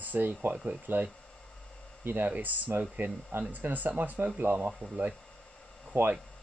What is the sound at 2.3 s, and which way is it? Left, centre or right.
Speech, right.